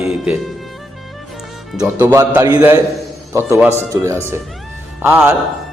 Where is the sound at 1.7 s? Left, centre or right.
Centre.